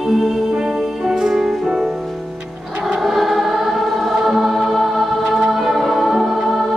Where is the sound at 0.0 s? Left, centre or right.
Centre.